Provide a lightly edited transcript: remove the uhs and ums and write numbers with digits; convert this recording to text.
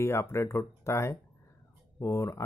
Operate होता है और।